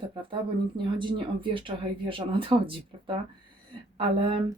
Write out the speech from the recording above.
Prawda? Bo nikt nie chodzi, nie o wieszczach, a i wieża nadchodzi, prawda? Ale.